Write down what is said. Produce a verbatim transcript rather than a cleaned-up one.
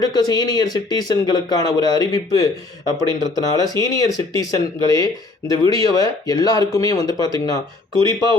முழுக்க சீனியர் சிட்டிசன்களுக்கான ஒரு அறிவிப்பு அப்படின்றதுனால சீனியர் சிட்டிசன்களே இந்த வீடியோவை எல்லாருக்குமே வந்து பார்த்திங்கன்னா குறிப்பாக.